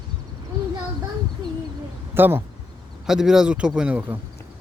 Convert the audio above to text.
Birazdan kıyı. Tamam. Hadi biraz o top oyna bakalım.